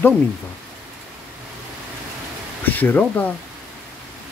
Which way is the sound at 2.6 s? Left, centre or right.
Left.